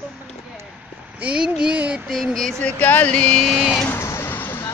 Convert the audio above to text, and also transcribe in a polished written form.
Tinggi, tinggi sekali.